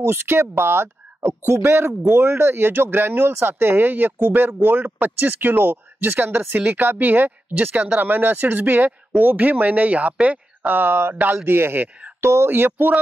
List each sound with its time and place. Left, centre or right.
0.1 s speech: right
1.7 s speech: right
10.2 s a sound: right
10.7 s speech: right
12.2 s speech: right
12.5 s speech: right